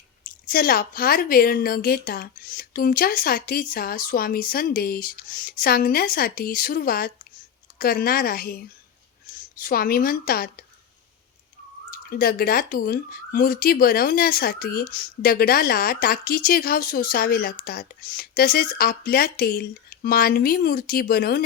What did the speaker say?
चला, फार वेळ न घेता तुमच्यासाठीचा स्वामी संदेश सांगण्यासाठी सुरुवात करणार आहे. स्वामी म्हणतात, दगडातून मूर्ती बनवण्यासाठी दगडाला टाकीचे घाव सोसावे लागतात, तसेच आपल्यातील मानवी मूर्ती बनवण्या.